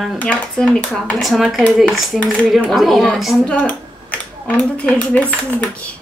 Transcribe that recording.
Yaptığım bir kahve. Çanakkale'de içtiğimizi biliyorum. O da Ama iğrençti. Onda tecrübesizdik.